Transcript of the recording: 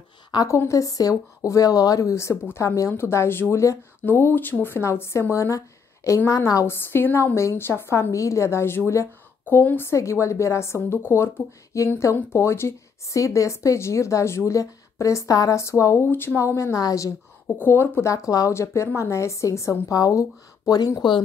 Aconteceu o velório e o sepultamento da Júlia no último final de semana em Manaus. Finalmente, a família da Júlia conseguiu a liberação do corpo e então pôde se despedir da Júlia, prestar a sua última homenagem. O corpo da Cláudia permanece em São Paulo por enquanto.